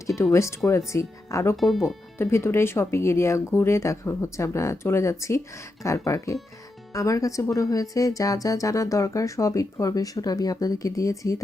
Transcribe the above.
কিন্তু ওয়েস্ট করেছি, আরও করব। তো ভিতরে শপিং এরিয়া ঘুরে তখন হচ্ছে আমরা চলে যাচ্ছি কার পার্কে। আমার কাছে মনে হয়েছে যা যা জানার দরকার সব ইনফরমেশন আমি আপনাদেরকে দিয়েছি।